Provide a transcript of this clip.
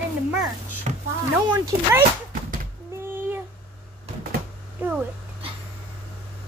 Into merch. No one can make me do it.